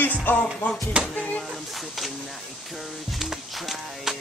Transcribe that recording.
Of monkey.